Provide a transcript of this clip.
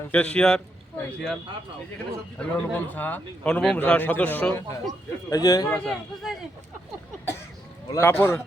Cashier. আমি অনুপম সাহা। অনুপম সাহা সদস্য। এই যে কাপড়।